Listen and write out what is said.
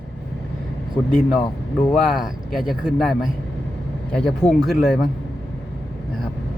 ขุดดินออกดูว่าแกจะขึ้นได้ไหม แกจะพุ่งขึ้นเลยมั้ง นะครับ